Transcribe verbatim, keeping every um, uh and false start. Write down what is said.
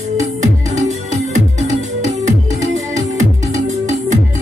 (no speech)